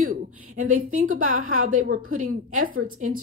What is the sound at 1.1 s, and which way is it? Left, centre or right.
Speech, right.